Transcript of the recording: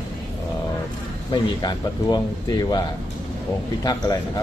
ไม่มีการประท้วงที่ว่า องค์พิทักษ์อะไรนะครับ